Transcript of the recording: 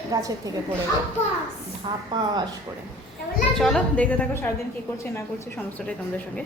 গাছের থেকে পড়ে ধাপাস করে। চলো দেখতে থাকো সারাদিন কী করছে না করছে, সমস্তটাই তোমাদের সঙ্গে।